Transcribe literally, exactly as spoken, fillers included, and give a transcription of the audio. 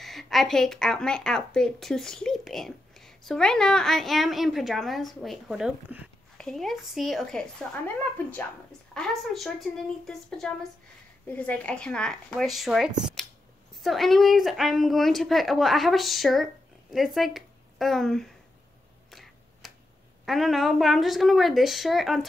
I pick out my outfit to sleep in. So right now I am in pajamas. Wait, hold up. Can you guys see? Okay, so I'm in my pajamas. I have some shorts underneath this pajamas because like I cannot wear shorts. So anyways, I'm going to put, well, I have a shirt. It's like, um, I don't know, but I'm just gonna wear this shirt on